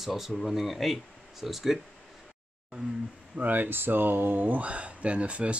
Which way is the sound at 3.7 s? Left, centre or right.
Right.